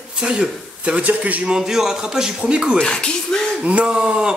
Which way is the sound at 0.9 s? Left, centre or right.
Right.